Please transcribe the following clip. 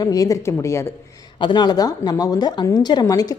ஏந்திரிக்க முடியாது. அதனால தான் நம்ம வந்து 5:30 மணிக்கு.